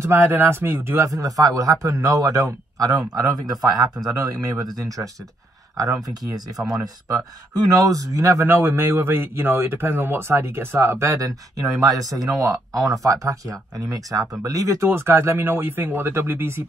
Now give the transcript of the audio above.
To my head and ask me, do I think the fight will happen? No, I don't. I don't think the fight happens. I don't think Mayweather's interested. I don't think he is, if I'm honest. But who knows? You never know with Mayweather. You know, it depends on what side he gets out of bed. And, you know, he might just say, you know what, I want to fight Pacquiao. And he makes it happen. But leave your thoughts, guys. Let me know what you think, what the WBC